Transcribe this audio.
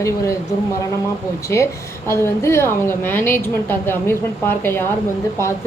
ஒரு துர்மரணமாக போச்சு. அது வந்து அவங்க மேனேஜ்மெண்ட், அந்த அம்யூஸ்மெண்ட் பார்க்கை யார் வந்து பார்த்து.